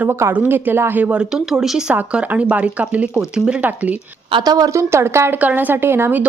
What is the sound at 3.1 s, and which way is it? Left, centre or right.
Speech, centre.